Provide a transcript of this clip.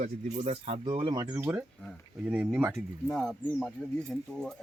আছে দীপকদা সার দেবো বলে মাটির উপরে, হ্যাঁ। ওই জন্য এমনি মাটি দিই। না, আপনি মাটিটা দিয়েছেন তো।